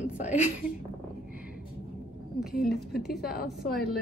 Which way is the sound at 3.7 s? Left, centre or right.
Centre.